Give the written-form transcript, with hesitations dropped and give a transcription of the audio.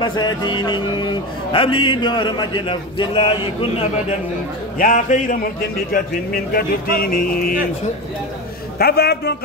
بساتين أبلي بحرمة لفظ الله كن أبدا يا خير مفتن بكتف منك تفتيني. كفاكت.